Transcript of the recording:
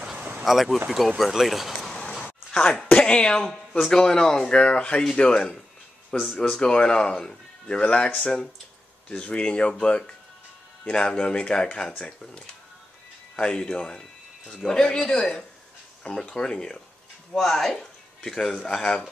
I like Whoopi Goldberg. Later. Hi, Pam. What's going on, girl? How you doing? What's going on? You're relaxing? Just reading your book? You're not gonna make eye contact with me. How you doing? What's going on? What are you doing? I'm recording you. Why? Because I have